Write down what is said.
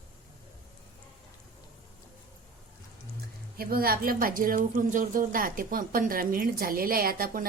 हे बघा, आपल्या भाजीला उकळून जवळजवळ 10 ते 15 मिनिट झालेले आहे. आता आपण